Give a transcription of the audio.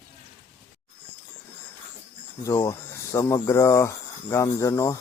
જો સમગ્ર ગામજનો.